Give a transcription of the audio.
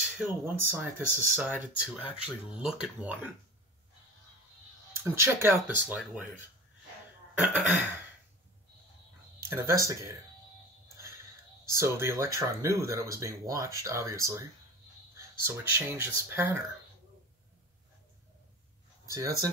Until one scientist decided to actually look at one and check out this light wave and investigate it. So the electron knew that it was being watched, obviously, so it changed its pattern. See, that's